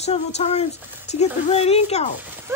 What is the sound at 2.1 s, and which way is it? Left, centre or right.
Speech, centre.